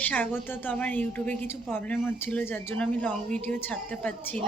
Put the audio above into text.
স্বাগত। তো আমার ইউটিউবে কিছু প্রবলেম হচ্ছিলো, যার জন্য আমি লং ভিডিও ছাড়তে পারছি না।